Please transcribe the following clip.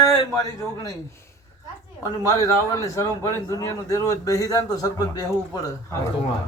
મારી જોગણી અને મારી રાવણની શરમ પડીને દુનિયાનું દેરું જ બેસી જાય ને તો સરપંચ બેહવું પડે.